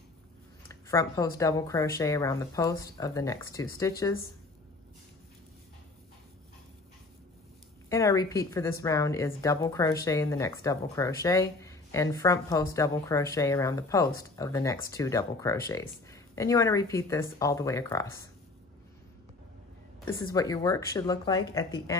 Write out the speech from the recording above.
Front post double crochet around the post of the next two stitches. And our repeat for this round is double crochet in the next double crochet and front post double crochet around the post of the next two double crochets. And you want to repeat this all the way across. This is what your work should look like at the end.